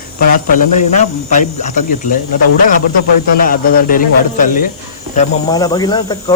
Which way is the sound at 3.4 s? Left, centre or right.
Left.